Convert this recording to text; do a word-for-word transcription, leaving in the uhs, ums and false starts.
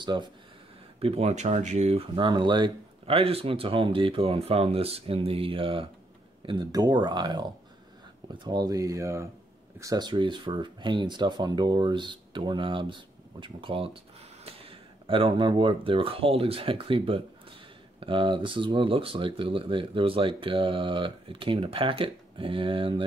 Stuff. People want to charge you an arm and a leg. I just went to Home Depot and found this in the uh, in the door aisle with all the uh, accessories for hanging stuff on doors, doorknobs, whatchamacallit. I don't remember what they were called exactly, but uh, this is what it looks like. They, they, there was like, uh, it came in a packet, and